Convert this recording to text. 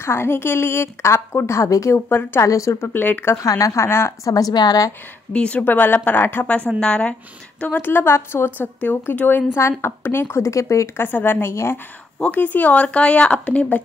खाने के लिए आपको ढाबे के ऊपर 40 रुपये प्लेट का खाना खाना समझ में आ रहा है, 20 रुपये वाला पराठा पसंद आ रहा है। तो मतलब आप सोच सकते हो कि जो इंसान अपने खुद के पेट का सगा नहीं है वो किसी और का या अपने बच्चे।